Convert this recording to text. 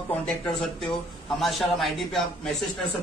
Contact कर सकते हो, हमारे इंस्टाग्राम आईडी पे आप मैसेज कर सकते।